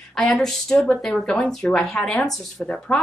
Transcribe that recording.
I understood what they were going through. I had answers for their problems.